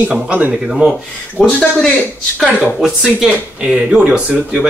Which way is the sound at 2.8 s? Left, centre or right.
Centre.